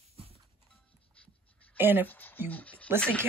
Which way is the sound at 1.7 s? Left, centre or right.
Right.